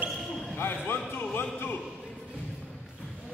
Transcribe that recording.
Guys, 1-2, 1-2.